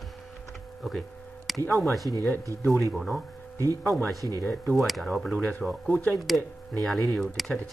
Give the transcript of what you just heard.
Okay ဒီအောက်မှာရှိနေတဲ့ဒီတိုးလေးပေါ့နော်။ဒီအောက်မှာရှိနေတဲ့တိုးကကြတော့ဘယ်လိုလဲဆိုတော့ကိုကြိုက်တဲ့နေရာလေးတွေကိုတစ်ချက်တစ်